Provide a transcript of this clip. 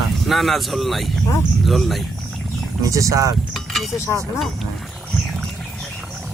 না না, ঝোল নাই। হ্যাঁ? ঝোল নাই। নিচে শাক। নিচে শাক না?